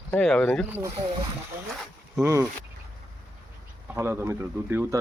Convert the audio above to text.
એ આવે ને. હાલો તો મિત્રો, દૂધ ઉતાર.